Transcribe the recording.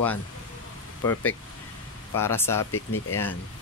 Perfect para sa picnic. Ayan.